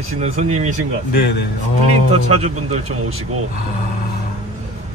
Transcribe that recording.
시는 손님이신 것 같아요. 네네. 스프린터 차주분들 좀 오시고. 아.